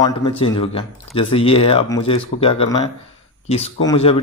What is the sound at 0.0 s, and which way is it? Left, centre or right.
Speech, centre.